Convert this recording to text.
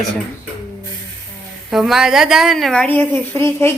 તો મારા દાદા હે ને વાડીએથી ફ્રી થઈ.